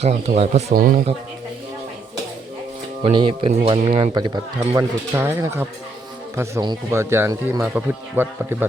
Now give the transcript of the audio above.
ข้าวถวายพระสงฆ์นะครับ วันนี้เป็นวันงานปฏิบัติธรรมวันสุดท้ายนะครับ พระสงฆ์ครูบาอาจารย์ที่มาประพฤติวัดปฏิบัติ